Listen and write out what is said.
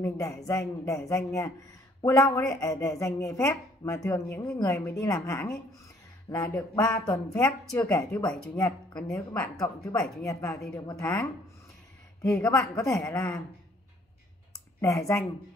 Mình để dành Urlaub đấy, để dành ngày phép. Mà thường những người mới đi làm hãng ấy là được 3 tuần phép, chưa kể thứ bảy chủ nhật. Còn nếu các bạn cộng thứ bảy chủ nhật vào thì được một tháng. Thì các bạn có thể là để dành.